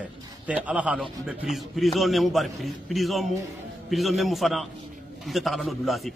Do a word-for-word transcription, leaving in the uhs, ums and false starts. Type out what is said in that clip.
Te ala xalo be prison ne mu bari prison mu prison même mu fana nte taxala no dulasi.